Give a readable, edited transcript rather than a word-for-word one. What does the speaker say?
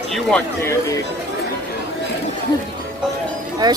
You want candy.